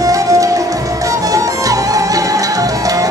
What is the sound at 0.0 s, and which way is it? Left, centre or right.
Music, right.